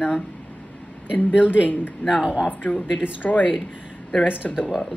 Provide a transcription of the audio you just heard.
In building now after they destroyed the rest of the world.